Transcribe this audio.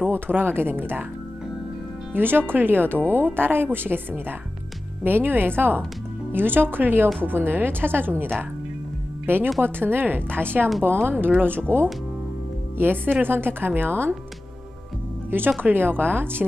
돌아가게 됩니다. User Clear도 따라해 보시겠습니다. 메뉴에서 User Clear 부분을 찾아줍니다. 메뉴 버튼을 다시 한번 눌러주고 Yes를 선택하면 User Clear가 진행.